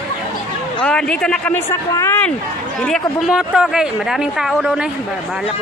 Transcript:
Oh, dito na kami sa kuan. Hindi ako bumoto kay madaming tao doon eh. Balak.